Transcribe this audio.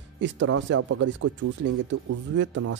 इस तरह से आप अगर इसको चूस लेंगे तो उज़्व।